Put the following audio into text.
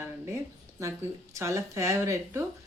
అండి. నాకు చాలా ఫేవరెట్.